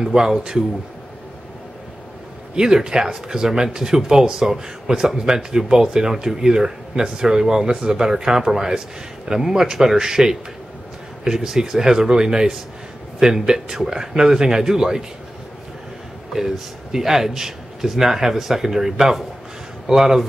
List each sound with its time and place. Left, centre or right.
0.0 s speech: centre
2.5 s speech: centre
16.3 s speech: centre